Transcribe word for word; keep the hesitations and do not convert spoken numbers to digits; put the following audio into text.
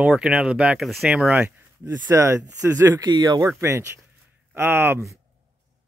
Working out of the back of the Samurai, this uh, Suzuki uh, workbench. Um,